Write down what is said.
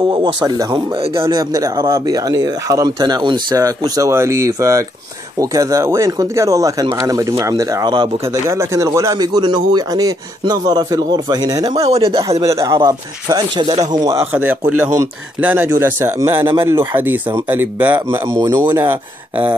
وصل لهم، قالوا يا ابن الأعرابي يعني حرمتنا أنسك وسواليفك وكذا، وين كنت؟ قال والله كان معنا مجموعة من الأعراب وكذا. قال لكن الغلام يقول أنه يعني نظر في الغرفة هنا ما وجد أحد من الأعراب، فأنشد لهم وأخذ يقول لهم لنا جلساء ما نمل حديثهم، ألباء مأمونون.